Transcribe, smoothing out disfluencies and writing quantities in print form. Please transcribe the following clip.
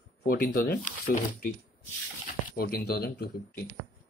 14,250, 14,250.